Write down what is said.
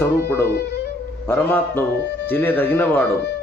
స్వరూపుడవు, పరమాత్మవు, తెలియదగినవాడవు.